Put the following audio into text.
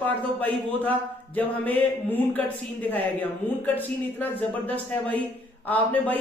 Part तो भाई वो था जब हमें moon cut scene दिखाया गया। Moon cut scene इतना जबरदस्त है भाई, आपने भाई।